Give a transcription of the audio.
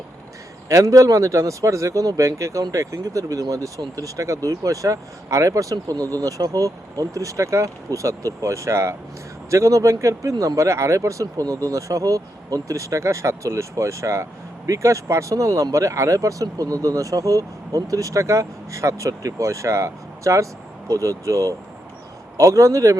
NBL money transfer যে কোনো bank অ্যাকাউন্টে 1 রিঙ্গিতের বিনিময়ে দিচ্ছে 29 টাকা 2 পয়সা, 2.5% প্রণোদনা সহ 29 টাকা 75 পয়সা। যে কোনো ব্যাংকের পিন নাম্বারে 2.5% প্রণোদনা সহ 29 টাকা 47 পয়সা। বিকাশ পার্সোনাল নাম্বারে 2.5% প্রণোদনা সহ 29 টাকা 67 পয়সা। চার্জ প্রযোজ্য। অগ্রণী।